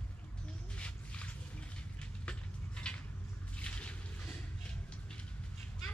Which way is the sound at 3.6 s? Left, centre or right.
Left.